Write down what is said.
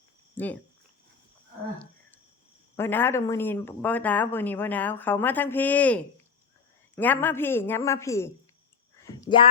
นี่ บ่หนาวดอกมื้อนี้ บ่หนาว มื้อนี้บ่หนาว เข้ามาทางพี้ หยับมาพี้ หยับมาพี้ อย่า